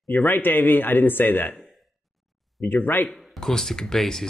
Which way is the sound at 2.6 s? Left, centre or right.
Left.